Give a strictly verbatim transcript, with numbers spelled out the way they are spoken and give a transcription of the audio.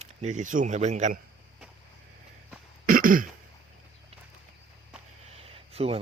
เดี๋ยวสิซูมให้เบิ่งกัน ซูมให้